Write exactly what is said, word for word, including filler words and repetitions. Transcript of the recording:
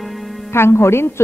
通予恁。